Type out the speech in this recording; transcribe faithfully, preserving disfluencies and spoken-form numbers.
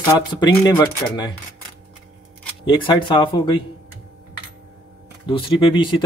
साथ स्प्रिंग ने वर्क करना है। एक साइड साफ़ हो गई, दूसरी पे भी इसी तरह।